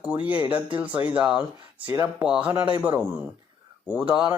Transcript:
உரிய இடத்தில் செய்தால் சிறப்பாக நடைபெறும். உதாரண.